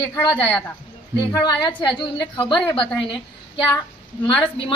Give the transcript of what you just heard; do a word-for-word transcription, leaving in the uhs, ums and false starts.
દેખાડવા જ આવ્યા હતા, દેખાડવા આવ્યા છે. હજુ એમને ખબર હે બધાને કે આ માણસ બીમાર.